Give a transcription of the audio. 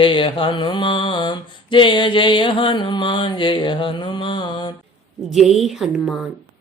Jaya Hanuman, Jaya Jaya Hanuman, Jaya Hanuman. Jai Hanuman.